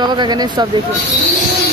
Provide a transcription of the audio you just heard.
बाबा का गणेश साहब देखिए।